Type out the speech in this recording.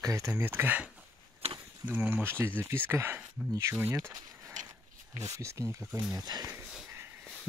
Какая-то метка. Думал, может, есть записка, но ничего нет. Записки никакой нет.